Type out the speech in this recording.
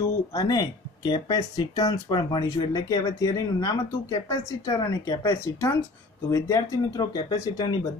અને કેપેસિટન્સ પણ ભણીશું. એટલે કે હવે થિયરીનું નામ હતું કેપેસિટર અને કેપેસિટન્સ. તો વિદ્યાર્થી મિત્રો, કેપેસિટરની બધી